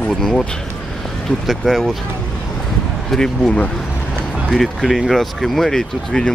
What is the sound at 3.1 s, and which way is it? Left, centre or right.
Speech, centre.